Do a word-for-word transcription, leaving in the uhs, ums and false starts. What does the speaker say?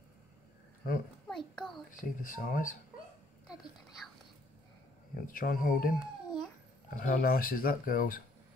Oh, Oh my God. See the size? Daddy, can I hold him? You want to try and hold him? Yeah. And how nice is that, girls?